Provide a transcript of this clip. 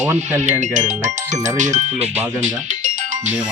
పవన్ కళ్యాణ్ గారి లక్ష్య నెరవేర్పులో భాగంగా మేము.